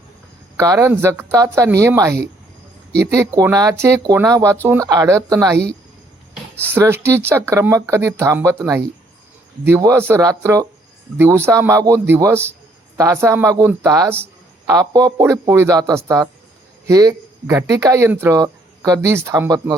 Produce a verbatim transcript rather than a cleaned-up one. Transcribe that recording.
कारण जगताचा नियम आहे, इथे कोणाचे कोणा वाचून आडत नाही. सृष्टीचा क्रम कधी थांबत नाही. दिवस रात्र, दिवसामागून दिवस, तासामागून तास आपोआप पुढे पुढे जात असतात. हे घटिका यंत्र कधीच थांबत नसतं.